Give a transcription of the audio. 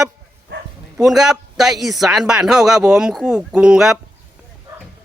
ปูนครับไทยอีสานบ้านเฮาครับผมคู่กรุงครับ